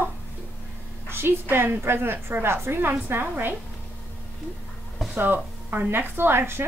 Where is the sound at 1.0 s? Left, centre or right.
Right.